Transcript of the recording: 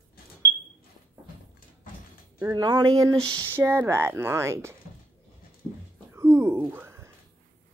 You're naughty in the shed at night. Who?